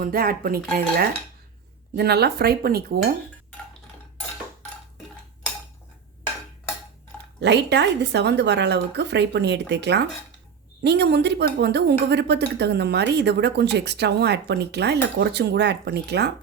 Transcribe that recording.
வந்து ஆட் பண்ணிக்கிறேன். இதில் இதை நல்லா ஃப்ரை பண்ணிக்குவோம். லைட்டாக இது செவந்து வர அளவுக்கு ஃப்ரை பண்ணி எடுத்துக்கலாம். நீங்கள் முந்திரி பருப்பு வந்து உங்கள் விருப்பத்துக்கு தகுந்த மாதிரி இதை விட கொஞ்சம் எக்ஸ்ட்ராவும் ஆட் பண்ணிக்கலாம், இல்லை குறைச்சும் கூட ஆட் பண்ணிக்கலாம்.